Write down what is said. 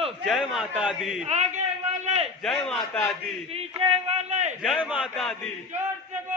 जय माता दी। आगे वाले जय माता दी। पीछे वाले जय माता दी। जोर से।